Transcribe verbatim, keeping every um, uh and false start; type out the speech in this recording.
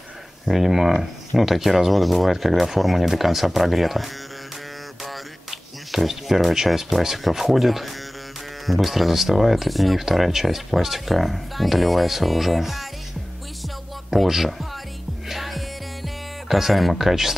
Видимо, ну, такие разводы бывают, когда форма не до конца прогрета. То есть первая часть пластика входит, быстро застывает, и вторая часть пластика доливается уже позже. Касаемо качества.